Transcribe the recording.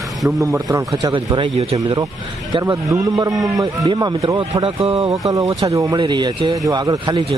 Doom number 3 ખચાખચ ભરાઈ ગયો છે મિત્રો. ત્યારબાદ ડૂમ નંબર 2માં મિત્રો થોડાક વકલ ઓછા જોવા મળી રહ્યા છે. જો આગળ ખાલી છે.